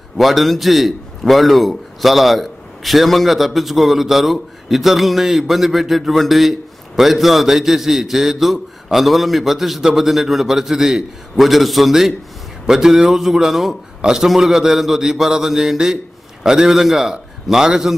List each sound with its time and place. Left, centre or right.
0.2 s a man's voice: centre